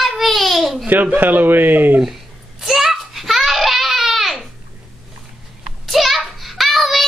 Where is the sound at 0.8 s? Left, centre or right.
Right.